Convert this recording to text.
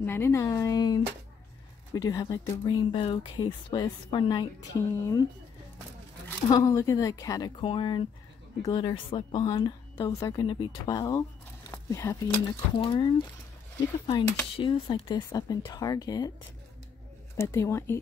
$99. We do have like the rainbow K-Swiss for $19. Oh, look at the catacorn glitter slip-on. Those are going to be $12. We have a unicorn. You can find shoes like this up in Target, but they want